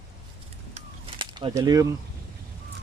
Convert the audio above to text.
ก็จะลืม